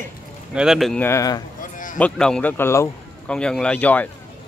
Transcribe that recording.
Người ta đứng bất động rất là lâu, công nhận là giỏi.